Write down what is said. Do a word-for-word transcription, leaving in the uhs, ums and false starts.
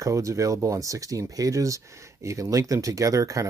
Codes available on sixteen pages. You can link them together kind of.